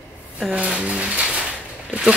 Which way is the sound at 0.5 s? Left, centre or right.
Right.